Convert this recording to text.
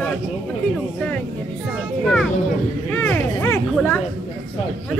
Ma qui non tegno, mi sa. Eccola.